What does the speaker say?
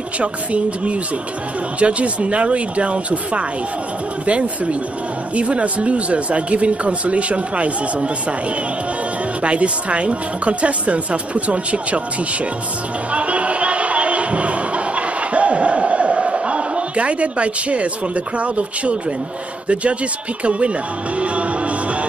Chick themed music, judges narrow it down to five, then three, even as losers are given consolation prizes on the side. By this time, contestants have put on Chick Chock t-shirts. Guided by cheers from the crowd of children, the judges pick a winner.